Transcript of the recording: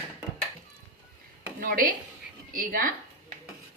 ನೋಡಿ, ಈಗ.